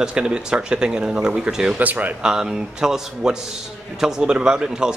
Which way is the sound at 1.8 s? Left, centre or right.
Right.